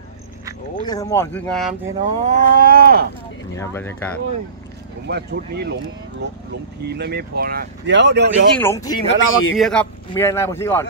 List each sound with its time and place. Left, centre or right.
0.8 s speech: centre
2.0 s speech: right
3.5 s speech: centre
5.0 s speech: right
8.5 s speech: centre
9.2 s speech: left
9.6 s speech: centre